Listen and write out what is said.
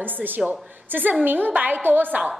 闻思修，只是明白多少。